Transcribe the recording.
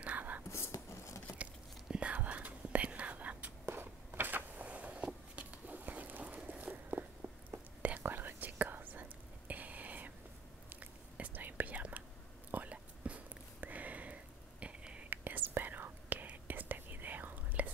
Nada. Nada de nada. De acuerdo, chicos. Eh, estoy en pijama. Hola. Eh, espero que este video les